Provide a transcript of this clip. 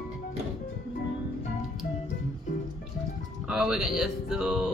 Or we can just do.